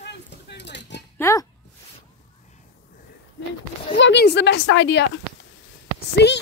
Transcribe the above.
No. Vlogging's the best idea. See?